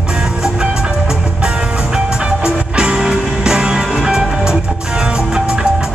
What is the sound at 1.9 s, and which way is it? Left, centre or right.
Music, centre.